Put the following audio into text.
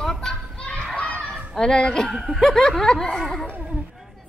Ano, lagi.